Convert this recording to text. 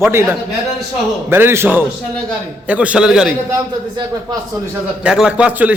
Body না? Battery সহ। Battery সহ। 21 সালের গাড়ি। 21 সালের গাড়ি। দাম তো দিছে 1,45,000 টাকা। 1,45,000।